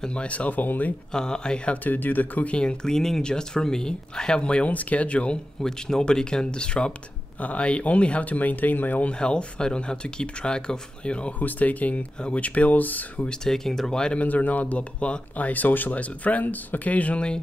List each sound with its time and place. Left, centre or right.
0.0 s speech: left
1.1 s speech: centre
1.9 s speech: left
2.4 s speech: left
4.6 s speech: left
5.6 s speech: centre
7.3 s speech: left
9.2 s speech: left
11.3 s speech: left
13.4 s speech: centre
14.1 s speech: left